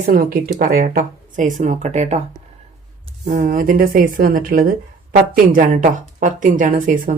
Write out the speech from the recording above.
Size നോക്കിയിട്ട് പറയാം കേട്ടോ. സൈസ് നോക്കട്ടെ കേട്ടോ. ഇതിന്റെ സൈസ് വന്നിട്ടുള്ളത് 10 ഇഞ്ചാണ് കേട്ടോ. 10 ഇഞ്ചാണ് സൈസ്.